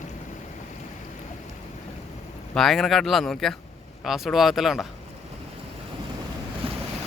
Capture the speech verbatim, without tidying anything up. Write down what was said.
ഭയങ്കര കടലാണ് നോക്കിയാ, കാസർഗോഡ് ഭാഗത്തെല്ലാം കണ്ടാ.